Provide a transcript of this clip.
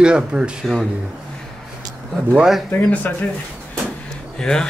You have bird shit on you. Do I? They're gonna set it. Yeah.